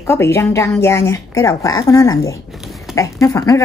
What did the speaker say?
Có bị răng răng da nha, cái đầu khóa của nó là vậy. Đây, nó phần nó.